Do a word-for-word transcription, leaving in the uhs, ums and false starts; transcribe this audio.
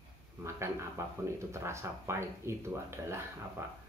Makan apapun itu terasa pahit, itu adalah apa?